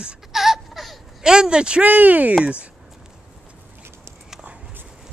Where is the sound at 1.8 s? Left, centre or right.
Right.